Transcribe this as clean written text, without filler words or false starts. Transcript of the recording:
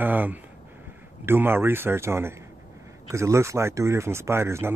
do my research on it, because it looks like three different spiders. And I